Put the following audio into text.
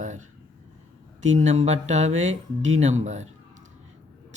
3 নাম্বারটা হবে D number.